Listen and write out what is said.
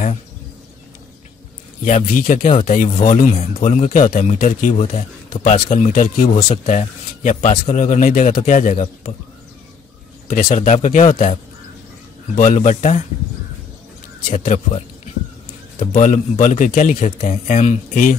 है। या V का क्या होता है, ये वॉल्यूम है, वॉल्यूम का क्या होता है, मीटर क्यूब होता है, तो pascal metre cube हो सकता है। या पास्कल अगर नहीं देगा तो क्या आ जाएगा, प्रेशर दाब का क्या होता है, बल बटा क्षेत्रफल। तो बल के क्या लिख सकते हैं, MA।